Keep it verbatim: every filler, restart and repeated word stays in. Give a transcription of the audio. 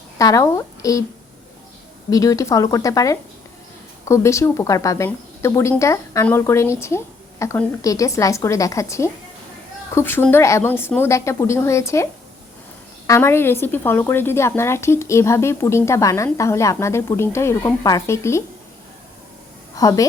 তারাও এই ভিডিওটি ফলো করতে পারেন, খুব বেশি উপকার পাবেন। তো পুডিংটা আনমোল্ড করে নিচ্ছি, এখন কেটে স্লাইস করে দেখাচ্ছি। খুব সুন্দর এবং স্মুথ একটা পুডিং হয়েছে। আমার এই রেসিপি ফলো করে যদি আপনারা ঠিক এভাবেই পুডিংটা বানান, তাহলে আপনাদের পুডিংটাও এরকম পারফেক্টলি হবে।